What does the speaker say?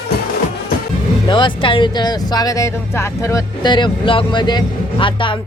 नमस्कार मित्रांनो, स्वागत आहे तुमचं अथर्व तरे ब्लॉगमध्ये. आता.